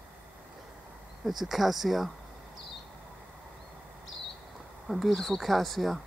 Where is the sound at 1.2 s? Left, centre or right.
Centre.